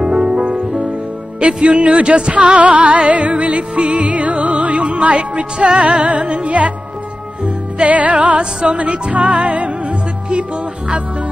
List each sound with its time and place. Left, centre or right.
0.0 s music: right
1.4 s speech: right
2.0 s music: right
5.6 s music: centre
5.9 s music: right
6.4 s speech: right
7.4 s music: right
8.6 s speech: right
9.1 s music: right